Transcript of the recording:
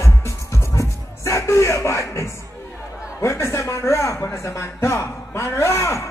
Say be a badness. When I say man rough, when I say man tough, man rough.